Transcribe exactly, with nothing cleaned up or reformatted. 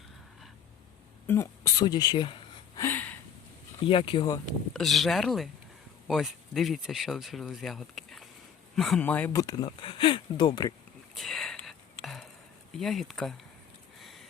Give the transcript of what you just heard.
Ну, судячи, як його зжерли, ось, дивіться, що лишилось з ягодки. Має бути добрий. Ягідка.